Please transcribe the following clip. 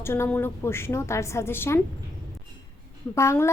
রচনামূলক প্রশ্ন, তার সাজেশান। বাংলা।